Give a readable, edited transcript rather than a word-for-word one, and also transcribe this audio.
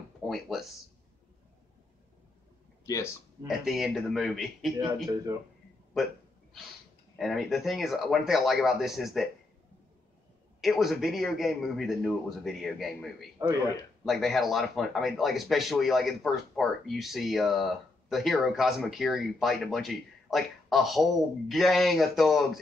Pointless. Yes. At the end of the movie. Yeah, I'd say so. But, and I mean, the thing is, one thing I like about this is that it was a video game movie that knew it was a video game movie. Oh, yeah. Like, they had a lot of fun. I mean, like, especially, like, in the first part, you see the hero, Kazuma Kiryu, fighting a bunch of, like, a whole gang of thugs.